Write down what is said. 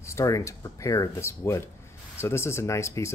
Starting to prepare this wood. So this is a nice piece